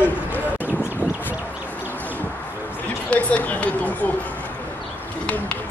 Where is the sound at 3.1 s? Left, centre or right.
Centre.